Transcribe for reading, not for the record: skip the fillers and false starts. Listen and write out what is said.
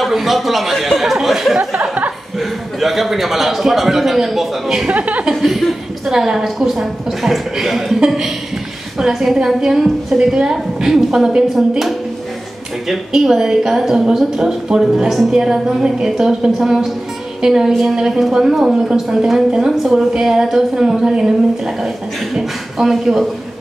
Preguntado toda la mañana esto, ¿eh? Yo aquí venía a Málaga para ver a Carmen Boza, ¿no? Esto era la excusa, Oscar. Bueno, la siguiente canción se titula Cuando pienso en ti. ¿En quién? Y va dedicada a todos vosotros por la sencilla razón de que todos pensamos en alguien de vez en cuando o muy constantemente, ¿no? Seguro que ahora todos tenemos a alguien en mente en la cabeza, así que, o me equivoco.